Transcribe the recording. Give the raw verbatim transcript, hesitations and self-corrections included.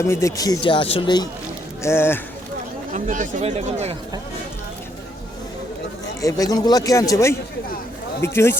আমি দেখি যে আসলেই আহ, এই বেগুনগুলো কে আনছে ভাই? বিক্রি হয়েছে?